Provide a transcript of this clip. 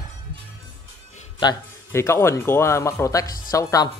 Đây thì cấu hình của Macrotech 600.